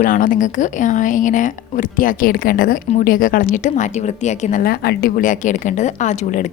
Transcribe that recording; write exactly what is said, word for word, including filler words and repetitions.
ചൂലാണോ നിങ്ങൾക്ക് ഇങ്ങനെ വൃത്തിയാക്കി എടുക്കേണ്ടത്, മുടിയൊക്കെ കളഞ്ഞിട്ട് മാറ്റി വൃത്തിയാക്കി നല്ല അടിപൊളിയാക്കി എടുക്കേണ്ടത്, ആ ചൂലെടുക്കുക.